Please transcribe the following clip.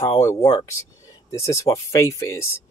How it works. This is what faith is.